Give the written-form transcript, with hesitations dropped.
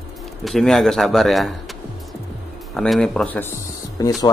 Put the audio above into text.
Di sini agak sabar ya, karena ini proses penyesuaian.